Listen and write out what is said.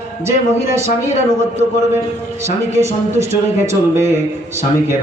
যে মহিলা স্বামীর আনুগত্য করবে, স্বামীকে সন্তুষ্ট রেখে চলবে, স্বামীকে।